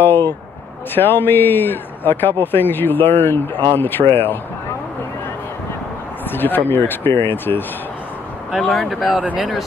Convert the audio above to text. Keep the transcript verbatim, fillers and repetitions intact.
So tell me a couple things you learned on the trail from your experiences. I learned about an inner.